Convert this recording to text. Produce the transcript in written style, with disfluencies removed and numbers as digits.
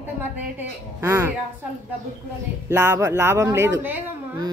మరి రేటే అసలు డబ్బులు కూడా లేదు. లాభం లేదు. లేదమ్మా.